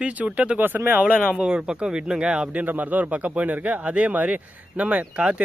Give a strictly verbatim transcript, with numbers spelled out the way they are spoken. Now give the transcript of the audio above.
Speech விட்டதுக்கோசரமே அவ்வளோ நாம ஒரு பக்கம் விடணுங்க அப்படின்ற மாதிரி தான் ஒரு பக்கம் போயின்னு இருக்கு. அதே மாதிரி நம்ம கார்த்தி.